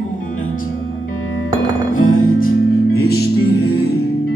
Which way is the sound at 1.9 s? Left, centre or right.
Left.